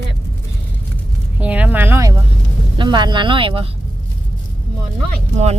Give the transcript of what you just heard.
อย่างนั้นมาหน่อยบ่ น้ำบานมาหน่อยบ่ หมอนน้อย หมอน